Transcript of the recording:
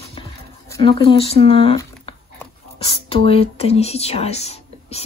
Ну, конечно, стоят они сейчас.